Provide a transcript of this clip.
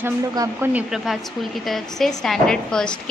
हम लोग आपको न्यू प्रभात स्कूल की तरफ से स्टैंडर्ड फर्स्ट।